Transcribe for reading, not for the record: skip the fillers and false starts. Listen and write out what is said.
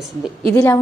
ఇదిలా.